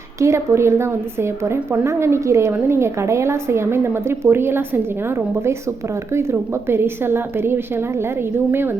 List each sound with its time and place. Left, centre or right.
0.2 s a woman's voice: right